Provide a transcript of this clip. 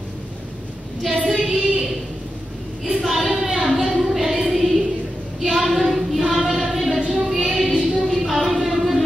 जैसे कि इस बारे में मैं अवगत हूँ पहले से ही कि आप लोग यहाँ पर अपने बच्चों के रिश्तों की पावन डोर को।